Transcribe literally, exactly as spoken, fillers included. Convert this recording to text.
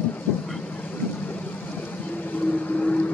(no speech)